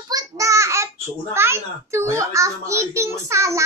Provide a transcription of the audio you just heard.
Put the So unahan nyo na, part 2 of eating salad.